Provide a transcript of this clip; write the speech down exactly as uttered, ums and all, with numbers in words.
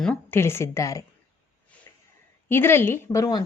ತಿಳಿಸಿದ್ದಾರೆ. ಇದರಲ್ಲಿ ಬರುವಂಥ.